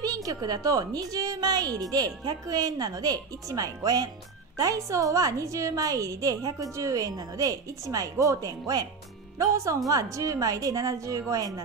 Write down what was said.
便局だと20枚入りで100円なので1枚5円。ダイソーは20枚入りで110円なので1枚 5.5 円。ローソンは10枚で75円な